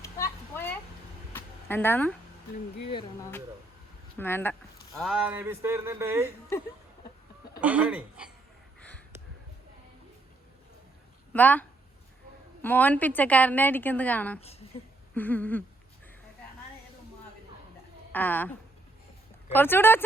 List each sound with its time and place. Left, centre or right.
0.0 s a sound: centre
2.9 s speech: centre
7.6 s a woman's voice: centre
11.3 s a woman's voice: centre
12.6 s a woman's voice: centre
18.1 s speech: centre
19.5 s speech: centre